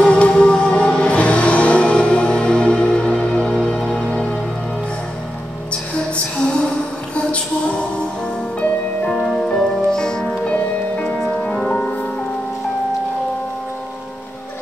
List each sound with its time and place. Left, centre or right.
0.0 s music: left
5.7 s music: left
9.2 s music: centre; by 11.1 s left
11.1 s music: centre